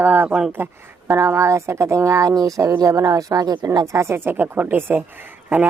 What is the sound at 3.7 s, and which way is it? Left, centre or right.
Speech, right.